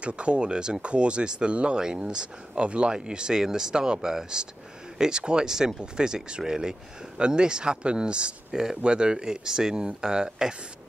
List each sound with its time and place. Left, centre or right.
0.0 s speech: right
8.5 s speech: centre